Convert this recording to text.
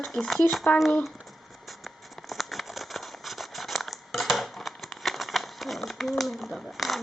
Z Hiszpanii. Dobra.